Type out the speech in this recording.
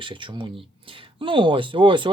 Чому ні? Ну ось.